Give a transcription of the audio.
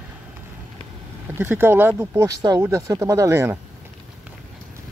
Aqui fica ao lado do posto de saúde da Santa Madalena.